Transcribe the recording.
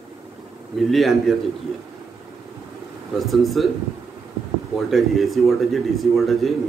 Milli ampere check ചെയ്യുക. Resistance, voltage, AC voltage, DC voltage.